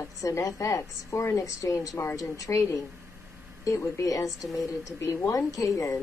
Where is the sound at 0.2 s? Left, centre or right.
Left.